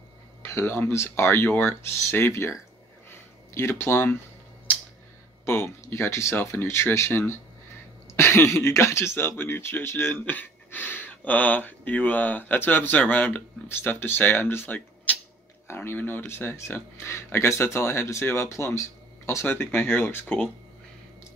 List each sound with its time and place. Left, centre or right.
0.4 s speech: left
3.1 s a sound: left
5.4 s speech: left